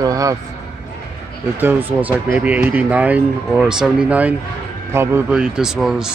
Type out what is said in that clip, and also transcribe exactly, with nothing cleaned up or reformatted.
Still have. If this was like maybe eighty-nine or seventy-nine, probably this was.